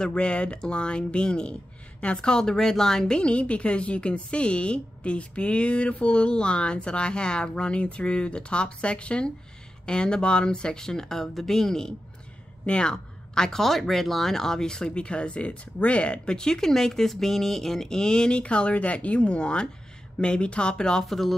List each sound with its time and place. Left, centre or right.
0.0 s a woman's voice: centre
21.0 s speech: centre